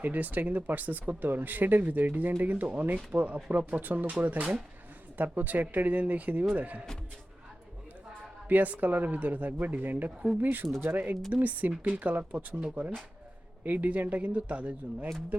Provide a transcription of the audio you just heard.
এই ড্রেসটা কিন্তু পারচেস করতে পারেন। শেডের ভিতরে এই ডিজাইনটা কিন্তু অনেক আপুরা পছন্দ করে থাকেন। তারপর হচ্ছে একটা ডিজাইন দেখিয়ে দিব, দেখেন পিঁয়াজ কালারের ভিতরে থাকবে ডিজাইনটা, খুবই সুন্দর। যারা একদমই সিম্পল কালার পছন্দ করেন এই ডিজাইনটা কিন্তু তাদের জন্য একদম।